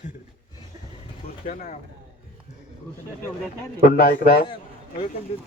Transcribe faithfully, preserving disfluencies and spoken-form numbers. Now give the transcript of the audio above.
पुन्हा एकदा.